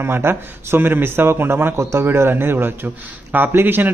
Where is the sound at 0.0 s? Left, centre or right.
Right.